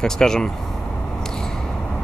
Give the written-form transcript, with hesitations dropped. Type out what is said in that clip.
Как скажем,